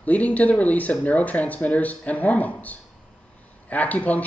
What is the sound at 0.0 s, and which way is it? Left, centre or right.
Speech, left.